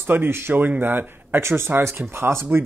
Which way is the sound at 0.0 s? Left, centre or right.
Right.